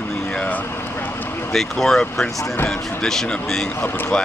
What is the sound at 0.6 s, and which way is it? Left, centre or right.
Vehicle, left.